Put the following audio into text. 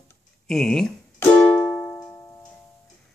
E.